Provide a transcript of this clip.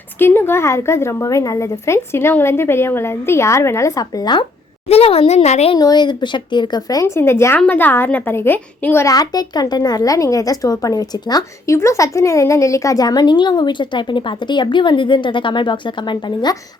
ஸ்கின்னுக்கும் ஹேருக்கும் அது ரொம்பவே நல்லது ஃப்ரெண்ட்ஸ். சின்னவங்கலேருந்து பெரியவங்கலேருந்து யார் வேணாலும் சாப்பிட்லாம். இதில் வந்து நிறைய நோய் எதிர்ப்பு சக்தி இருக்குது ஃப்ரெண்ட்ஸ். இந்த ஜாம் வந்து ஆறின பிறகு நீங்கள் ஒரு ஏர்டைட் கண்டெய்னரில் நீங்கள் இதை ஸ்டோர் பண்ணி வச்சுக்கலாம். இவ்வளோ சத்து நிறைந்த நெல்லிக்காய் ஜாமை நீங்களும் உங்கள் வீட்டில் ட்ரை பண்ணி பார்த்துட்டு எப்படி வந்ததுன்றதை கமெண்ட் பாக்ஸில் கமெண்ட் பண்ணுங்கள்.